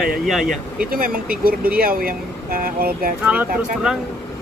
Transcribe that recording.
Iya. Itu memang figur beliau yang Olga Kalau terus ceritakan. terang.